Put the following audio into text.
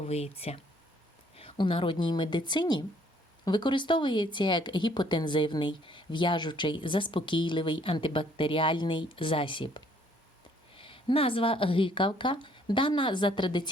У народній медицині використовується як гіпотензивний, в'яжучий, заспокійливий антибактеріальний засіб. Назва гикавка дана за традиційним.